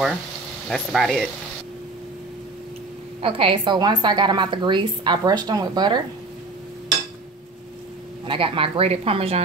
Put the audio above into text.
That's about it. Okay, so once I got them out the grease, I brushed them with butter. And I got my grated Parmesan.